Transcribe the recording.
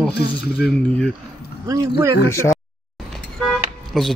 Auch dieses mit dem hier. Also.